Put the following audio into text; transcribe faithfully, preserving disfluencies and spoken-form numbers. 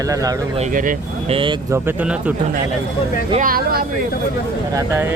लाडू वगैरे. हे एक झोपेतूनच उठून आला इथे. तर आता हे.